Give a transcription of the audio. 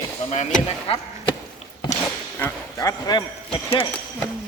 ประมาณนี้นะครับ อ่ะจอดเริ่มเปิดเครื่อง